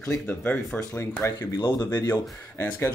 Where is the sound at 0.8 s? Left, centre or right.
Left.